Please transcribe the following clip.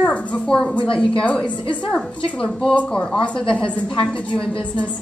Before we let you go, is there a particular book or author that has impacted you in business?